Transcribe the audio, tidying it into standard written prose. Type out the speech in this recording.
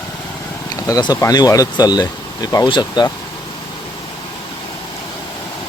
आता कसं पाणी वाढत चाललंय, तुम्ही पाहू शकता.